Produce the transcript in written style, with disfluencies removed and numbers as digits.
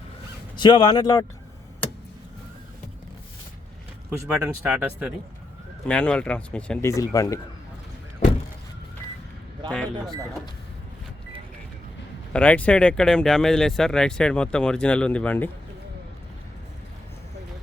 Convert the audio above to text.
Shiva, బానెట్లో push button start వస్తుంది. Manual transmission, diesel బండి. టైర్లు చూసుకో. రైట్ సైడ్ ఎక్కడ ఏం డ్యామేజ్ లేదు sir. Right side మొత్తం ఒరిజినల్ ఉంది బండి.